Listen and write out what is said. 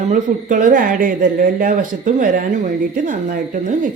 നമ്മൾ food colour add ചെയ്തല്ലോ, എല്ലാ വശത്തും വരാനും വേണ്ടിയിട്ട് നന്നായിട്ടൊന്ന് മിക്സ്.